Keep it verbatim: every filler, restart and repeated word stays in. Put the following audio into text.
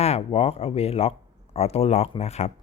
Walk Away Lock Auto Lock นะครับ